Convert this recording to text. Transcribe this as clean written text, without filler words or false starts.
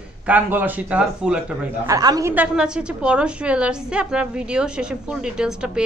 কান গলা সীতাহার ফুল একটা ব্রাইডাল। আর আমি কিন্তু এখন আছি হচ্ছে পরশ জুয়েলার্সে। আপনার ভিডিও শেষে ফুল ডিটেলসটা পেয়ে।